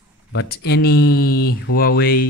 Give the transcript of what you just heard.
But any Huawei